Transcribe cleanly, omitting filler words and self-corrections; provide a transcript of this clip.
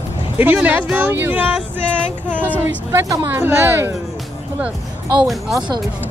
If you in Nashville, you know what I'm saying? Put some respect on my name. Pull up. Oh, and also if you